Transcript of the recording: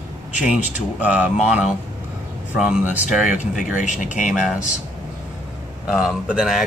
Changed to mono from the stereo configuration it came as. But then I